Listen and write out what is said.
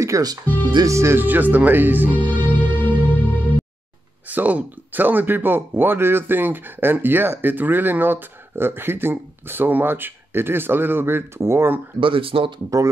Speakers. This is just amazing. So tell me, people, what do you think? And yeah, it really not heating so much. It is a little bit warm, but it's not